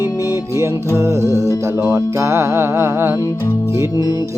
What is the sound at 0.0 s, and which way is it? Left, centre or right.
Music, left.